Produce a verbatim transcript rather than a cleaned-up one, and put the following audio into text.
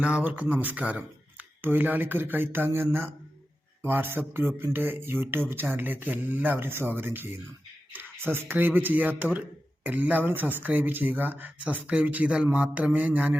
എല്ലാവർക്കും നമസ്കാരം. തൊഴിലാളിക്കൊരു കൈത്താങ് എന്ന വാട്സപ്പ് ഗ്രൂപ്പിന്റെ യൂട്യൂബ് ചാനലിലേക്ക് എല്ലാവരും സ്വാഗതം ചെയ്യുന്നു. സബ്സ്ക്രൈബ് ചെയ്യാത്തവർ എല്ലാവരും സബ്സ്ക്രൈബ് ചെയ്യുക. സബ്സ്ക്രൈബ് ചെയ്താൽ മാത്രമേ ഞാൻ.